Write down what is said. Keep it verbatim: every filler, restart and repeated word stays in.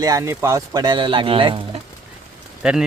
आणि पाऊस पडायला लागलाय. हा. तर.